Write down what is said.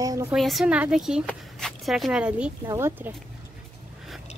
Eu não conheço nada aqui. Será que não era ali, na outra?